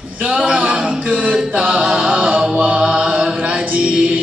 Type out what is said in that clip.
Dalam ketawa rajin.